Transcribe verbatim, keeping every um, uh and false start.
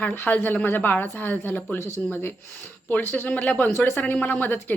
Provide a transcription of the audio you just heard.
हाल झालं, माझ्या बाळाचा हाल झालं पोलीस स्टेशनमध्ये. पोलीस स्टेशनमधल्या बनसोडे सरांनी मला मदत केली.